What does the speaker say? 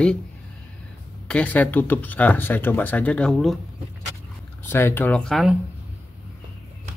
Oke, saya tutup. Saya coba saja dahulu. Saya colokkan.